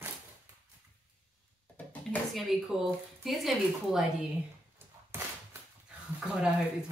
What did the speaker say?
I think it's gonna be cool. I think it's gonna be a cool idea. Oh God, I hope this